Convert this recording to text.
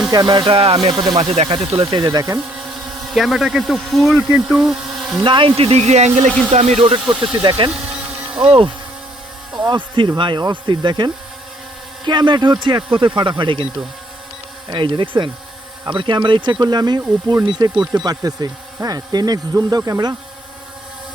ক্যামেরাটা আমি আপনাদের মাঝে দেখাতে চলেছি। এই যে দেখেন, ক্যামেরাটা কিন্তু ফুল কিন্তু 90 ডিগ্রি অ্যাঙ্গেলে কিন্তু আমি রোটেট করতেছি। দেখেন, ও অস্থির ভাই, অস্থির। দেখেন ক্যামেরাটা হচ্ছে এক কথায় ফাটাফাটি কিন্তু। এই যে দেখছেন, আবার ক্যামেরা ইচ্ছা করলে আমি উপর নিচে করতে পারতেছি। হ্যাঁ, 10x zoom দাও ক্যামেরা।